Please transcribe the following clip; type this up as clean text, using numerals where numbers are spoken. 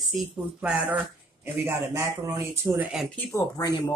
Seafood platter, and we got a macaroni and tuna, and people are bringing more.